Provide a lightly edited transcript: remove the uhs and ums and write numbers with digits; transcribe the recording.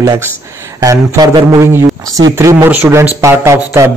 lakhs. And further moving, you see three more students part of the